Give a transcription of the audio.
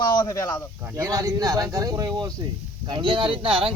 આવો છે પેલા તો. ઘંટિયાના રીતના હેરાન કરે. છોકરો એવો છે. ઘંટિયાના રીતના હેરાન.